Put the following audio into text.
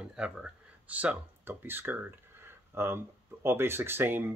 Ever. So don't be scared. All basic same.